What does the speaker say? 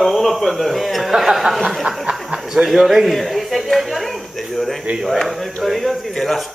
Unos pendejos. Ese es Llorén. ¿Y ese es de Llorén? De Llorén. Sí, Llorén. Que las